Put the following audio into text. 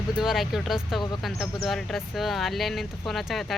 ಬುಧವಾರ ಆಕಿ ಡ್ರೆಸ್ ತೊಗೋಬೇಕಂತ, ಬುಧವಾರ ಡ್ರೆಸ್. ಅಲ್ಲೇ ನಿಂತು ಫೋನ್ ಹಚ್ಚಾಕತ್ತಾಳ.